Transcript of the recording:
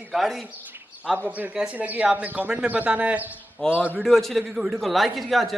गाड़ी आपको फिर कैसी लगी आपने कमेंट में बताना है, और वीडियो अच्छी लगी तो वीडियो को लाइक कीजिएगा।